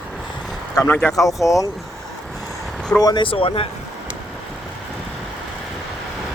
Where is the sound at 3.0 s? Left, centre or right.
Left.